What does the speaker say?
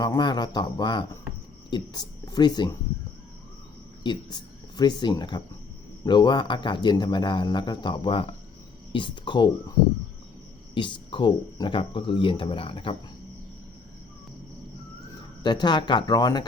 มากๆเราตอบว่า It's freezing. It's freezing นะครับ หรือว่าอากาศเย็นธรรมดาแล้วก็ตอบว่า It's cold. It's cold นะครับ ก็คือเย็นธรรมดานะครับ แต่ถ้าอากาศร้อนนะ